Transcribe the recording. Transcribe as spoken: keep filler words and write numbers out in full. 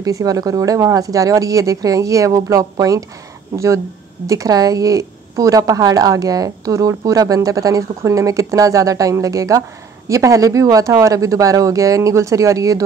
PC वालों का road है, वहाँ से जा रहे हैं। और ये देख रहे हैं, ये है वो ब्लॉक पॉइंट जो दिख रहा है, ये पूरा पहाड़ आ गया है, तो रोड पूरा बंद है। पता नहीं इसको खुलने में कितना ज़्यादा टाइम लगेगा। ये पहले भी हुआ था और अभी दोबारा हो गया है। निगुलसरी और ये।